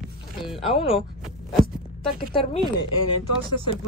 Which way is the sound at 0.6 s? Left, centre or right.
Centre.